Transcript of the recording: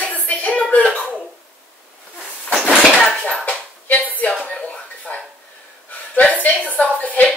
Kriegst es nicht hin, du blöde Kuh. Na klar, jetzt ist sie auch noch in Ohnmacht gefallen. Du hättest wenigstens noch auf Gefällt